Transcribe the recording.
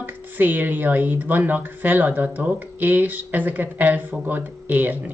Céljaid, vannak feladatok, és ezeket el fogod érni.